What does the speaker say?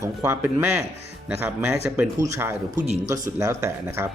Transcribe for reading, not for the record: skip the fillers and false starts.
ของความเป็นแม่นะครับแม้จะเป็นผู้ชายหรือผู้หญิงก็สุดแล้วแต่นะครับ